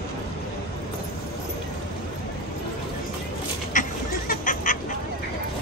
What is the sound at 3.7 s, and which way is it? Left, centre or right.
Fowl, left.